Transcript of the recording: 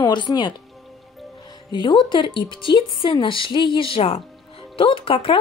Мерзнет. Лютер и птицы нашли ежа. Тот как раз.